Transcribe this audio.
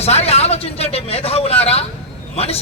ఒకసారి ఆలోచించండి మేధావులారా, మనిషి.